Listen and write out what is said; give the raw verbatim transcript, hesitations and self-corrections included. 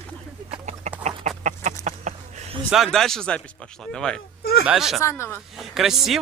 Так, дальше запись пошла, давай. Дальше. Заново. Красиво.